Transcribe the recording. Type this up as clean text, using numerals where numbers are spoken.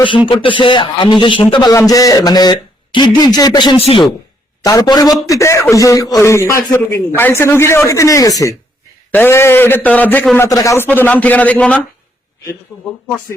Operation করতেছে। আমি যে শুনতে পারলাম যে মানে কিডনির যে পেশেন্ট ছিল, তার পরবর্তীতে ওই যে ওই পাইলসের রোগীরে ওটিতে নিয়ে গেছে। তাই এটা তোরা দেখলো না, তোরা কাগজপত্র নাম ঠিকানা দেখলো না?